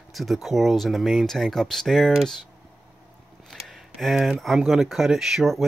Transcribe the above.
to the corals in the main tank upstairs. And I'm going to cut it short with